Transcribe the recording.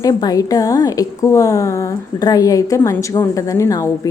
అంటే బయట ఎక్కువ డ్రై అయితే మంచిగా ఉంటుందని నా ఒపీనియన్.